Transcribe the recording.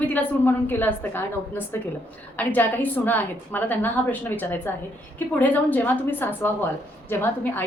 तिला सून म्हणून केलं असतं का? नसतं केलं. आणि ज्या काही सुना आहेत, मला त्यांना हा प्रश्न विचारायचा आहे की पुढे जाऊन जेव्हा तुम्ही सासवा व्हाल, जेव्हा तुम्ही आई.